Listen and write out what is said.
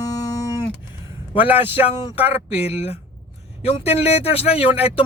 Wala siyang car fill, yung 10 liters na yun ay